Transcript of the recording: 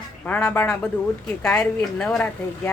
ભાણા બાણા બધું ઉટકી કારવી નવરા થઈ ગયા.